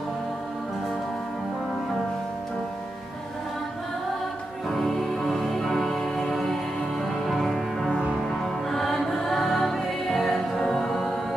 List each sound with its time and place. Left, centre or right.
4.6 s music: centre